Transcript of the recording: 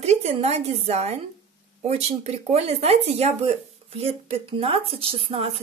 Смотрите на дизайн. Очень прикольный. Знаете, я бы в лет 15-16.